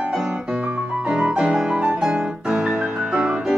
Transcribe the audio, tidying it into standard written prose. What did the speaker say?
(no speech)